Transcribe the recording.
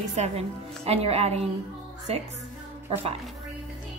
7, and you're adding 6 or 5?